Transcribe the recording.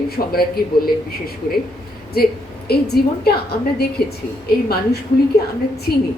সম্রাজ্ঞী বললেন বিশেষ করে যে এই জীবনটা আমরা দেখেছি, এই মানুষগুলিকে আমরা চিনি।